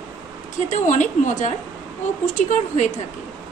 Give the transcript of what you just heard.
খেতেও অনেক মজার ও পুষ্টিকর হয়ে থাকে।